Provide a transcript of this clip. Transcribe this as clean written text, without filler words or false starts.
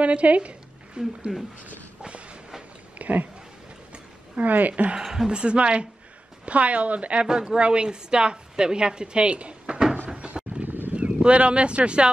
Want to take? Mm-hmm. Okay. All right. This is my pile of ever-growing stuff that we have to take. Little Mr.